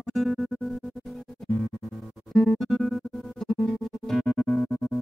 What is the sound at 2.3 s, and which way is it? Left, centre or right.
Music, centre.